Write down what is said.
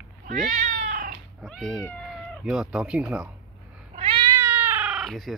Here? Okay. You are talking now. Yes.